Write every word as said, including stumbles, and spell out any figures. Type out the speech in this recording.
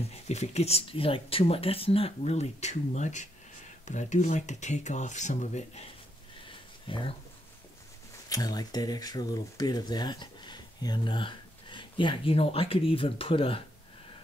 If it gets like too much, that's not really too much, but I do like to take off some of it there. I like that extra little bit of that. And, uh, yeah, you know, I could even put a,